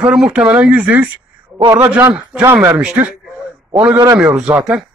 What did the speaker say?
Muhtemelen %100 orada can vermiştir. Onu göremiyoruz zaten.